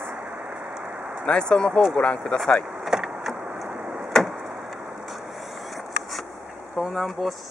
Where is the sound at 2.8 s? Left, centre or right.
Centre.